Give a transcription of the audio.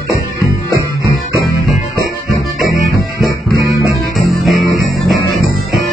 (no speech)